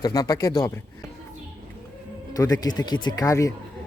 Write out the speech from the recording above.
Тож навпаки добре. Тут якісь такі цікаві.